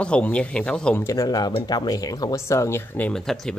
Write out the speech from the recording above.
Thùng nha, hàng tháo thùng cho nên là bên trong này hãng không có sơn nha. Anh em mình thích thì.